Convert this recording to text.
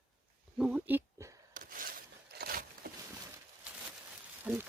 นู่นอีก อันนี้